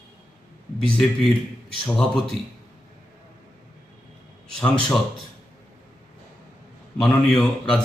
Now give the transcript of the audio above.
বিজেপির সভাপতি সাংসদ মাননীয়।